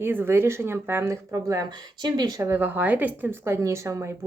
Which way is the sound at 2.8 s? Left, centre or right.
Right.